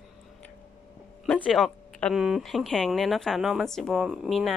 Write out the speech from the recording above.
มันสิออกอันแห้งๆแหน่เนาะค่ะเนาะมันสิบ่มีน้